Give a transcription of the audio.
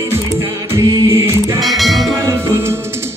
दुईटा तिनटा कमल फुल।